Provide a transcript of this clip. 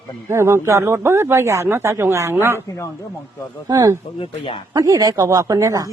เออหมองจอดรถเบิดบ่อยากเนาะสาวจงอางเนาะ พี่น้องเด้อหมองจอดรถ เออ บ่อืดประหยัด วันที่ใดก็บอกคนได้ล่ะ